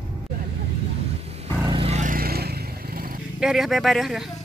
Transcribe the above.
Reuh, reuh, bye, bye, reuh, reuh.